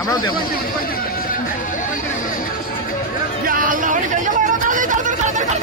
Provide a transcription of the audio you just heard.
আমরাও দেখবো।